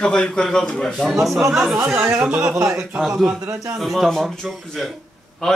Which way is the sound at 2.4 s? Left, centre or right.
Right.